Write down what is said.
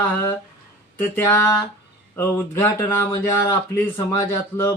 तर त्या उद्घाटना म्हणजे आपली समाजातलं.